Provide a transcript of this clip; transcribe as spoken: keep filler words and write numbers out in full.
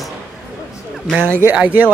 Man, I get I get.